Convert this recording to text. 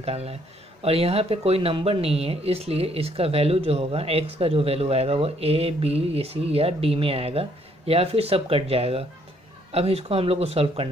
निकालना है। और यहाँ पे कोई नंबर नहीं है, इसलिए इसका वैल्यू जो होगा, x का जो वैल्यू आएगा वो A B C या D में आएगा, या फिर सब कट जाएगा। अब इसको हम लोग को सॉल्व करना।